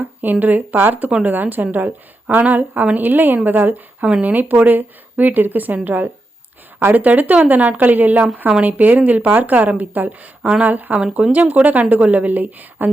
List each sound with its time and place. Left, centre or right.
0.0 s speech: right